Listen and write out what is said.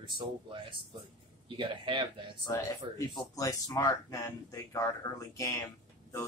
Soul Blast, but you gotta have that soul But if first. people play smart, then they guard early game.